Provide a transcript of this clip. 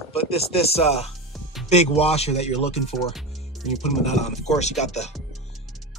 But this big washer that you're looking for when you're putting the nut on. Of course, you got the